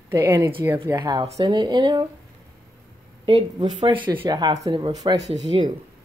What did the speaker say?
the energy of your house. And it, you know, it refreshes your house and it refreshes you.